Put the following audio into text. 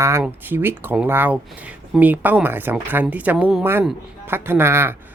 างชีวิตของเรา มีเป้าหมายสำคัญที่จะมุ่งมั่นพัฒนา